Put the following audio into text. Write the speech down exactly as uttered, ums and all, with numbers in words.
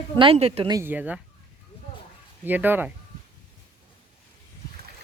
Nine তো নেই ইয়ে যা ইয়ে ডরায়।